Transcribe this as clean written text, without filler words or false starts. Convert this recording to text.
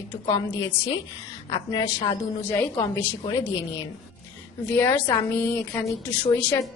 একটু কম দিয়েছি, আপনারা স্বাদ অনুযায়ী কম বেশি করে দিয়ে নিন। ভিউয়ার্স, আমি এখানে একটু সরিষার